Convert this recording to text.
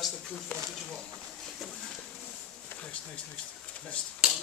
That's the proof that I beat you up. Next, next, next, next.